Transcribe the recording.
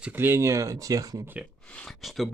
Остекление техники, чтобы